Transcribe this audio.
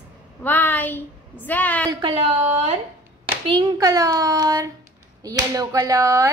Y, Z. Color, pink color, yellow color.